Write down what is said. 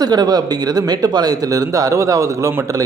கடவு அப்படிங்கிறது மேட்டுப்பாளையத்திலிருந்து 60வது கிலோமீட்டரில்.